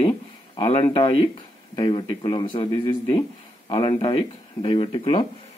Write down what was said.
The allantoic diverticulum. So this is the allantoic diverticulum.